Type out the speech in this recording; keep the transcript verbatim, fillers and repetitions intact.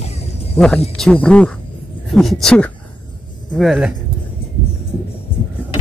Wah, hijau bro, hijau. Walah.